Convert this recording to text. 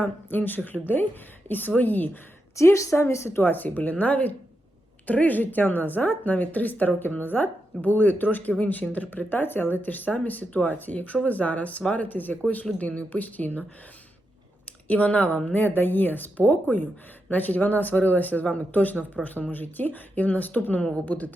Інших людей і свої. Ті ж самі ситуації були навіть 3 життя назад, навіть 300 років назад були трошки в іншій інтерпретації, але ті ж самі ситуації. Якщо ви зараз сваритесь з якоюсь людиною постійно, і вона вам не дає спокою, значить, вона сварилася з вами точно в прошлому житті, і в наступному ви будете.